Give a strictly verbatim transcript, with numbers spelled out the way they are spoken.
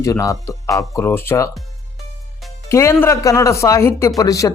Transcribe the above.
ಮಂಜುನಾಥ್ ಆಕ್ರೋಶ. ಕೇಂದ್ರ ಕನ್ನಡ ಸಾಹಿತ್ಯ ಪರಿಷತ್.